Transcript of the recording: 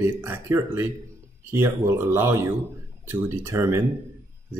Accurately, here will allow you to determine